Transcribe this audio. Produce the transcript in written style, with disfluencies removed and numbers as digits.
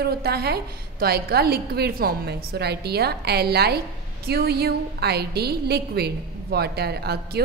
होता है तो आएगा लिक्विड फॉर्म में। So write here LIQUID liquid, water.